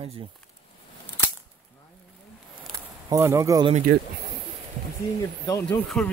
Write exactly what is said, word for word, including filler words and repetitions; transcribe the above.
Behind you. Hold on, don't go. Let me get. I'm seeing if don't don't record me.